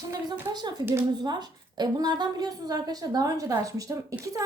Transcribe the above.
Şimdi bizim kaç tane figürümüz var? Bunlardan biliyorsunuz arkadaşlar, daha önce de açmıştım. İki tane.